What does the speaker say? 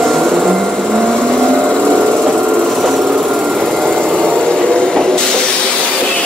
(no speech)